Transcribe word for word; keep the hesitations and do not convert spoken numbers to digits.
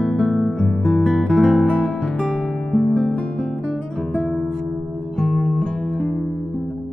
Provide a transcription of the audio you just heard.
(no speech)